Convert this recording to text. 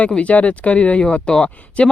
એક વિચાર જ કરી રહ્યો હતો. જેમાં.